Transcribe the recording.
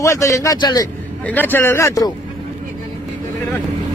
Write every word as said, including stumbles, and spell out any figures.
Vuelta y engánchale, engánchale el gancho.